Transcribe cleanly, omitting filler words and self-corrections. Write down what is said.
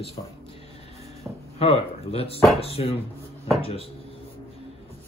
Is fine. However, let's assume I just